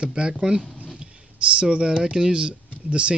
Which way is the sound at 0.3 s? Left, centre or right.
Centre.